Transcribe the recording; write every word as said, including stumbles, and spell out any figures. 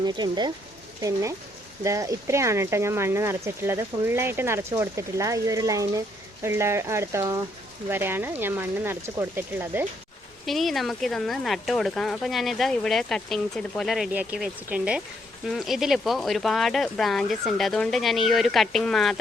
കഴിഞ്ഞിട്ടുണ്ട്. പിന്നെ ഇത് ഇത്രയാണ് കേട്ടോ ഞാൻ മണ്ണ് നിറച്ചിട്ടുള്ളത്. ഫുള്ളായിട്ട് നിറച്ച് കൊടുത്തിട്ടില്ല. ഈ ഒരു ലൈന് ഉള്ള അടുത്തോ വരെയാണ് ഞാൻ മണ്ണ് നിറച്ച് കൊടുത്തിട്ടുള്ളത്. ഇനി നമുക്കിതൊന്ന് നട്ട് കൊടുക്കാം. അപ്പോൾ ഞാനിത് ഇവിടെ കട്ടിങ്സ് ഇതുപോലെ റെഡിയാക്കി വെച്ചിട്ടുണ്ട്. ഇതിലിപ്പോൾ ഒരുപാട് ബ്രാഞ്ചസ് ഉണ്ട്. അതുകൊണ്ട് ഞാൻ ഈ ഒരു കട്ടിങ് മാത്രം.